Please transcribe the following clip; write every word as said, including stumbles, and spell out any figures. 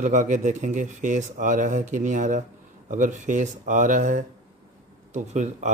लगा के देखेंगे फेस आ रहा है कि नहीं आ रहा। अगर फेस आ रहा है तो फिर।